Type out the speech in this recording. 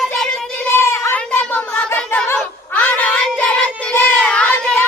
எழுத்திலே அண்டமும் அகண்டமும் ஆன அஞ்செழுத்திலே ஆதி.